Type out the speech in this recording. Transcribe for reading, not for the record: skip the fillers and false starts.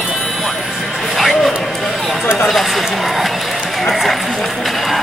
So I thought about switching.